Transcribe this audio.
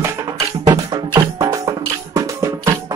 (no speech)